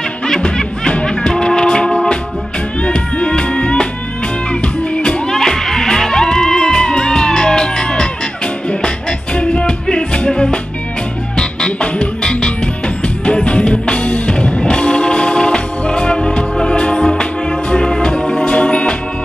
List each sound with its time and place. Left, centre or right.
0.3 s music: centre
5.3 s music: centre
18.5 s music: left